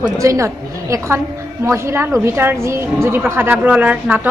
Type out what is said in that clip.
সৌজন্যত এখন মহিলা লভিতাৰ যি জ্যোতিপ্ৰসাদ আগৰৱালাৰ নাটক।